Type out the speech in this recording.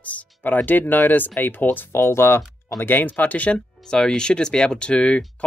But I did notice a ports folder on the games partition, so you should just be able to